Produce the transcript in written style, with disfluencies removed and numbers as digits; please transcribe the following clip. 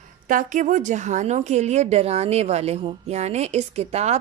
ताकि वो जहानों के लिए डराने वाले हों, यानी इस किताब।